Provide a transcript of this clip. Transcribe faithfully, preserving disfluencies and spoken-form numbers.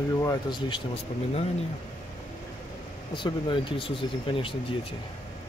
Навевает различные воспоминания. Особенно интересуются этим, конечно, дети.